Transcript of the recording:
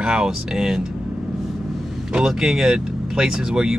House and looking at places where you